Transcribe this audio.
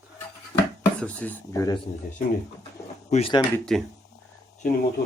Sırf siz göresiniz diye. Şimdi bu işlem bitti. Şimdi motor.